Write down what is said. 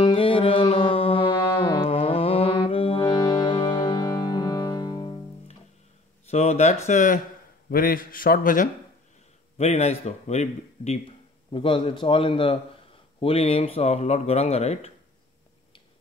Naam. So that's a very short bhajan, very nice though, very deep, because it's all in the holy names of Lord Gauranga, right?